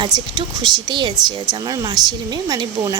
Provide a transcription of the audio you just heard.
আজ একটু খুশিতেই আছি, আজ আমার মাসির মেয়ে মানে বোন।